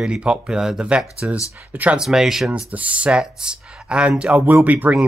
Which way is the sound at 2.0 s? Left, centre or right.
Centre.